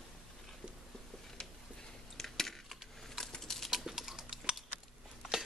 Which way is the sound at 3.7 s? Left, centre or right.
Centre.